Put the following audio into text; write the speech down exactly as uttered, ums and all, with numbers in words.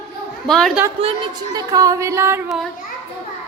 Bardakların içinde kahveler var.